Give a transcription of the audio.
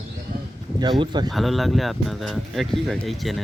যা উঠ পাখি। ভালো লাগলে আপনারা কি পাখি? এই চ্যানেল।